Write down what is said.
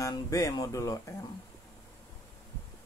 B modulo M.